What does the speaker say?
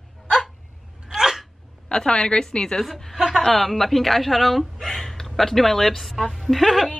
That's how Anna Grace sneezes. My pink eyeshadow. About to do my lips.